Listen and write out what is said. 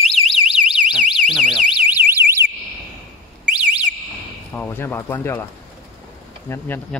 看，听到没有？好，我先把它关掉了。你看。